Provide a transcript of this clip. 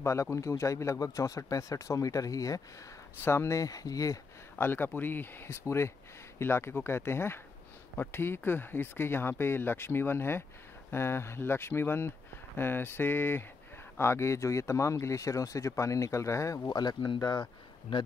बालाकुंड की ऊंचाई भी लगभग 6400-6500 मीटर ही है। सामने ये अलकापुरी इस पूरे इलाके को कहते हैं और ठीक इसके यहाँ पे लक्ष्मीवन है। लक्ष्मीवन से आगे जो ये तमाम ग्लेशियरों से जो पानी निकल रहा है वो अलकनंदा नदी।